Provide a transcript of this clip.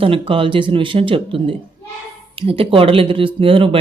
తనకు కాల్ చేసిన విషయం చెప్తుంది. అయితే కోడలు ఎదురు చూస్తుంది కదా, నువ్వు.